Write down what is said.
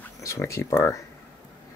I just want to keep our